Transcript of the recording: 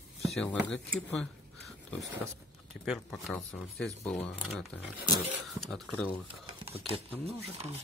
Все логотипы. То есть теперь показываю. Здесь было это, открыл их пакетным ножиком.